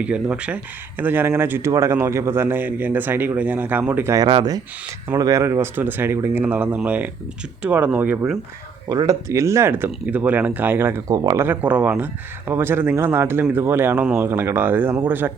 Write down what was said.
പക്ഷേ എന്തോ ഞാനങ്ങനെ ചുറ്റുപാടൊക്കെ നോക്കിയപ്പോൾ തന്നെ എനിക്ക് എന്റെ സൈഡിൽ കൂടെ ഞാൻ ആ കാമ്പൗണ്ടിൽ കയറാതെ നമ്മൾ വേറൊരു വസ്തുവിന്റെ സൈഡിൽ കൂടെ ഇങ്ങനെ നടന്ന് നമ്മളെ ചുറ്റുപാടും നോക്കിയപ്പോഴും ഒരിടത്ത് എല്ലായിടത്തും ഇതുപോലെയാണ്. കായ്കളൊക്കെ വളരെ കുറവാണ്. അപ്പോൾ മച്ചാരെ, നിങ്ങളുടെ നാട്ടിലും ഇതുപോലെയാണോ എന്ന് നോക്കണം കേട്ടോ. അതായത് നമുക്കിവിടെ.